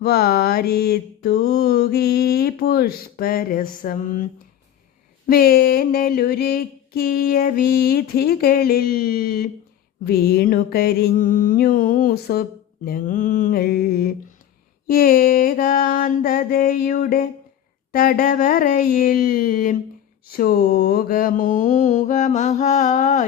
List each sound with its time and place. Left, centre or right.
0.0 s mantra: left